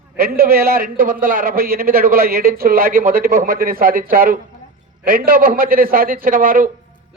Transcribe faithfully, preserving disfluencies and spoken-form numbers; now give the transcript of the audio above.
రెండు వేల రెండు వందల అరవై ఎనిమిది అడుగుల ఏడించులు లాగి మొదటి బహుమతిని సాధించారు. రెండో బహుమతిని సాధించిన వారు.